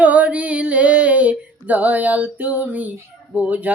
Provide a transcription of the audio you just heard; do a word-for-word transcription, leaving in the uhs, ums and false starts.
করিলে দয়াল তুমি বোঝা।